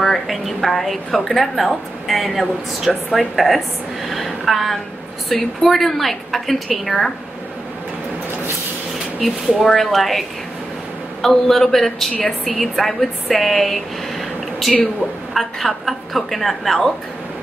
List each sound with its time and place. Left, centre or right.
0.0 s a woman's voice: centre
4.1 s a sound: centre
5.3 s a woman's voice: centre
9.6 s a woman's voice: centre
11.2 s a woman's voice: centre